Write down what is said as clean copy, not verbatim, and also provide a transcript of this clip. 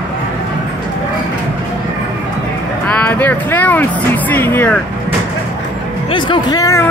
They're clowns you see here. Let's go clown.